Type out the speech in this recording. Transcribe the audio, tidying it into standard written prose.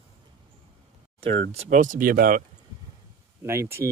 They're supposed to be about 19